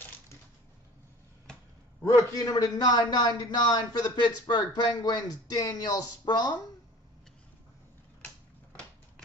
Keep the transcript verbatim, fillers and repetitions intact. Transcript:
Rookie number to nine ninety-nine for the Pittsburgh Penguins, Daniel Sprong.